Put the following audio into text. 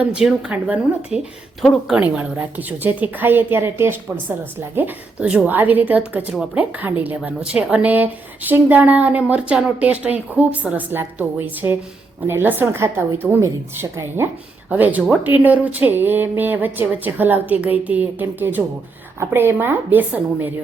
ઝીણું ખાંડવાનું નથી, થોડુંક કણીવાળું રાખીશું, જેથી ખાઈએ ત્યારે ટેસ્ટ પણ સરસ લાગે. તો જુઓ, આવી રીતે અધકચરું આપણે ખાંડી લેવાનું છે અને શિંગદાણા અને મરચાંનો ટેસ્ટ અહીં ખૂબ સરસ લાગતો હોય છે અને લસણ ખાતા હોય તો ઉમેરી શકાય અહીંયા. હવે જુઓ, ટીંડોરું છે એ મેં વચ્ચે વચ્ચે હલાવતી ગઈ હતી, કેમ કે જુઓ, આપણે એમાં બેસન ઉમેર્યો.